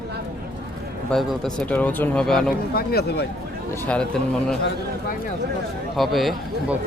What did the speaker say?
ভাই বলতেছে এটার ওজন হবে 3.5 মণ হবে বলতে।